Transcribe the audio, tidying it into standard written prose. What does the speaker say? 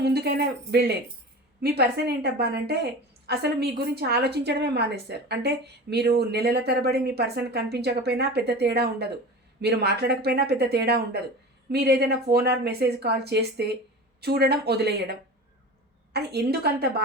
ముందుకైనా వెళ్ళేది. మీ పర్సన్ ఏంటబ్బానంటే అసలు మీ గురించి ఆలోచించడమే మానేస్తారు. అంటే మీరు నెలల తరబడి మీ పర్సన్ కనిపించకపోయినా పెద్ద తేడా ఉండదు. మీరు మాట్లాడకపోయినా పెద్ద తేడా ఉండదు. మీరు ఏదైనా phone or message call చేస్తే చూడడం వదిలేయడం. అది ఎందుకంత?